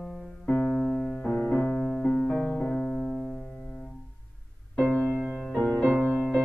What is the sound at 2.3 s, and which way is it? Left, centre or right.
Piano, centre.